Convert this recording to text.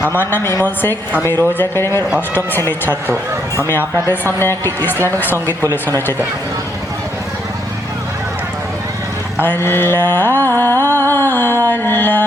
আমার নাম ইমন শেখ, আমি রোজ একাডেমির অষ্টম শ্রেণীর ছাত্র। আমি আপনাদের সামনে একটি ইসলামিক সঙ্গীত বলে শোনাতে চাই। আল্লাহ।